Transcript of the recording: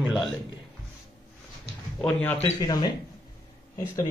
मिला लेंगे। और यहाँ पे फिर हमें इस तरीके।